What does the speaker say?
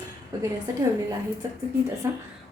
वगैरे असं ठेवलेलं आहे, चकचकीत असा.